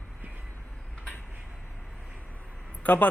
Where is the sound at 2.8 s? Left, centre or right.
Left.